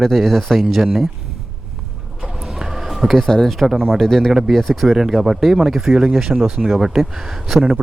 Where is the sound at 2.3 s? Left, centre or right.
Centre.